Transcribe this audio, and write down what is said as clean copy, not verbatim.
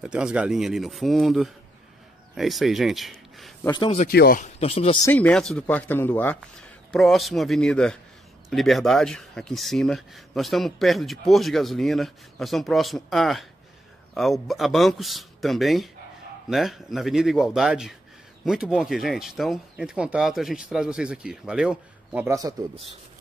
Tem umas galinhas ali no fundo. É isso aí, gente. Nós estamos aqui, ó. Nós estamos a 100 metros do Parque Tamanduá, próximo à Avenida Liberdade, aqui em cima. Nós estamos perto de posto de gasolina. Nós estamos próximo a bancos também, né? Na Avenida Igualdade. Muito bom aqui, gente. Então, entre em contato, a gente traz vocês aqui. Valeu? Um abraço a todos.